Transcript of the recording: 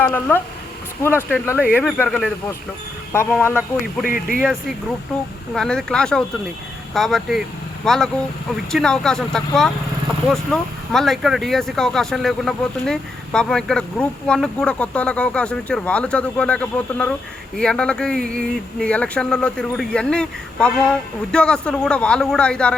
School అసిస్టెంట్లలో ఏమీ పెరగలేదు పోస్టులు. పాపం వాళ్ళకు ఇప్పుడు ఈ డిఎస్సి గ్రూప్ 2 అనేది క్లాష్ అవుతుంది కాబట్టి వాళ్ళకు ఇచ్చిన అవకాశం తక్కువ పోస్టులు, మళ్ళీ ఇక్కడ డిఎస్సికి అవకాశం లేకుండా పోతుంది. పాపం ఇక్కడ గ్రూప్ 1కి కూడా కొత్త వాళ్ళకి అవకాశం ఇచ్చారు, వాళ్ళు చదువుకోలేకపోతున్నారు. ఈ ఎండలకి ఈ ఎలక్షన్లలో తిరుగుడు ఇవన్నీ పాపం ఉద్యోగస్తులు కూడా వాళ్ళు కూడా 5-6.